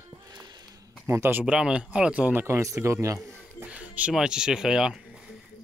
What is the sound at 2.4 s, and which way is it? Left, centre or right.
A man's voice, right.